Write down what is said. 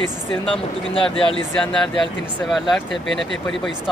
Tesislerinden mutlu günler değerli izleyenler, değerli tenis severler. BNP Paribas.